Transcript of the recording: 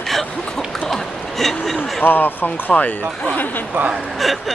ของก่อน อ๋อคองข่อย ก่อน